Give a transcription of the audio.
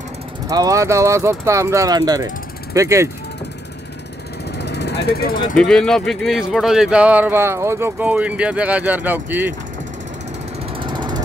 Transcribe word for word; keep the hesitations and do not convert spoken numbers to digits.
খাওয়া দাওয়া সবটা আমরা আন্ডারে প্যাকেজ। বিভিন্ন পিকনিক স্পটও যেতে পারবা। ও তো কেউ ইন্ডিয়া দেখা যার দাও কি।